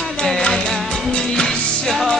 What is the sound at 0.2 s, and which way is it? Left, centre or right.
Music, centre.